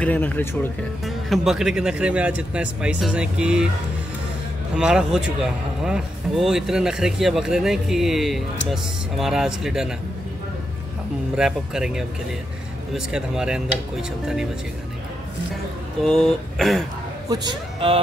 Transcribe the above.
बकरे नखरे छोड़ के, बकरे के नखरे में आज इतना स्पाइसेस हैं कि हमारा हो चुका। हाँ, वो इतने नखरे किया बकरे ने कि बस हमारा आज के लिए डन है। हम रैप अप करेंगे अब के लिए। अब इसके बाद हमारे अंदर कोई क्षमता नहीं बचेगा नहीं। तो कुछ।